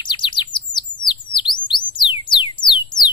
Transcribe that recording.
(no speech)